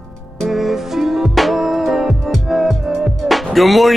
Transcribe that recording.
Good morning.